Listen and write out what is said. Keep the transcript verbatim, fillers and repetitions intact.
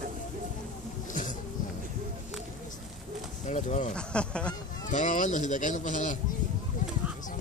Hola, tu Álvaro. Está grabando, si te caes no pasa nada.